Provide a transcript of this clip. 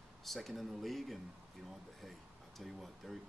Second in the league, and you know, hey, I tell you what,